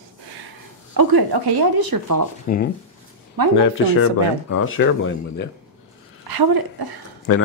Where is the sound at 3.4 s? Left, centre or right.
Right.